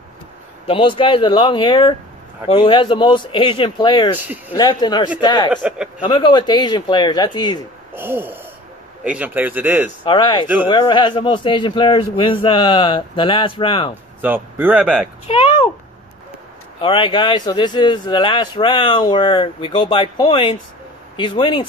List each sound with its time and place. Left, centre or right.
0.7 s a man's voice: centre
4.2 s speech: centre
4.6 s speech: centre
5.5 s speech: centre
5.9 s speech: centre
7.9 s speech: centre
10.0 s a man's voice: centre
14.2 s speech: centre
15.2 s a sound: left
16.8 s a man's voice: centre